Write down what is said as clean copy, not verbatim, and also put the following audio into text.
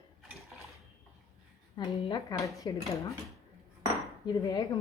நல்லா கரைச்சி எடுக்கலாம். இது வேகும்.